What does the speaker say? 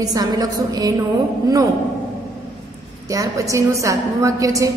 સામે લખશું NO, નો. ત્યાર પછીનું સાતમું વાક્ય છે.